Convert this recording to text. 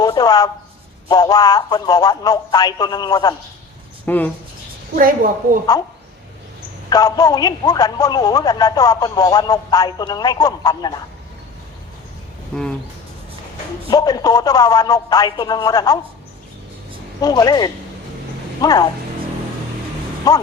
แต่ว่าบอกว่าเพิ่นบอกว่านกตายตัวหนึ่งว่าซั่น อืม ผู้ใดบอกปู เอ้าก็บ่ยินพูดกันบ่รู้คือกันนะแต่ว่าเพิ่นบอกว่านกตายตัวหนึ่งในความฝันน่ะนะ อืม บ่เป็นตัวแต่ว่านกตายตัวหนึ่งว่าซั่นเอ้ากูก็เลยมานอน